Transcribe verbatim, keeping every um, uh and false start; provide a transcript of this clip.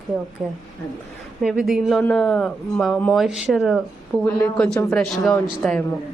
Okay okay అది. Maybe దీనిలో ఉన్న మాయిశ్చర్ పువ్వుల్ని కొంచెం ఫ్రెష్గా ఉంచుతాయేమో.